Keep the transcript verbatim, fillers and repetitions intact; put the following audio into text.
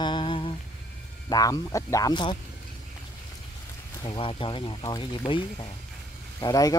Đạm, ít đạm thôi. Rồi qua cho cả nhà coi cái gì bí rồi. Rồi đây.